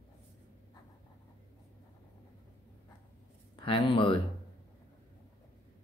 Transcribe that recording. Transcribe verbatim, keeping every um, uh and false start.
Tháng mười.